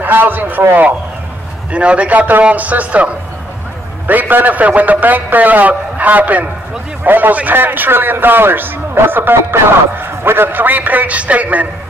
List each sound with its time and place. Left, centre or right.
0.0 s a man's voice: right
1.7 s a man's voice: centre
4.1 s a man's voice: right